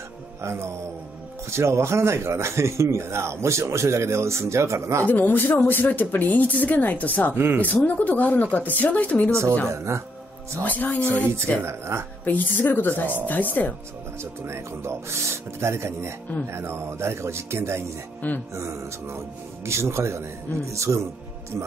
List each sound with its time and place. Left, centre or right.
0.4 s speech: right
5.0 s speech: left
7.3 s speech: right
7.6 s speech: left
9.7 s speech: right
10.6 s speech: left
11.6 s speech: right
12.3 s a woman's voice: left
14.2 s speech: right